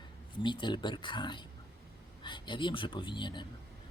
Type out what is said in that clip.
W Mittelbergheim. Ja wiem, że powinienem.